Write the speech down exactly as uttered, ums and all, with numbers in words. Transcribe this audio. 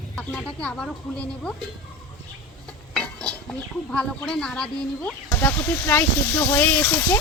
ঢাকনাটাকে আবারও খুলে নেব, দিয়ে খুব ভালো করে নাড়া দিয়ে নিব। বাঁধাকপি প্রায় সিদ্ধ হয়ে এসেছে।